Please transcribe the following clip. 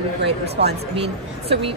Great response. I mean, so we